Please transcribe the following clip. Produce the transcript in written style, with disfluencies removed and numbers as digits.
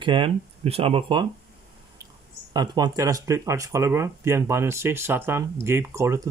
Ken, Luis Abacoa, Antoine Terrace Blade Arch Follower, Bian Bananse, Satan gave color to